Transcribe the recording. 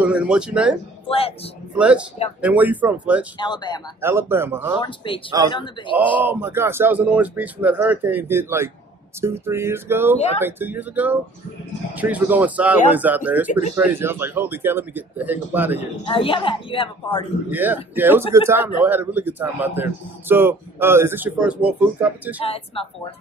And what's your name? Fletch. Fletch? Yep. And where you from, Fletch? Alabama. Alabama, huh? Orange Beach, right on the beach. Oh, my gosh. I was in Orange Beach when that hurricane hit like 2-3 years ago. Yeah. I think 2 years ago. Trees were going sideways out there. It's pretty crazy. I was like, holy cow, let me get the heck up out of here. You have a party. Yeah, it was a good time, though. I had a really good time out there. So, is this your first World Food Competition? It's my fourth.